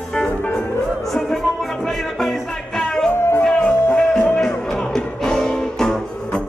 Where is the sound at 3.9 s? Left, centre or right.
Centre.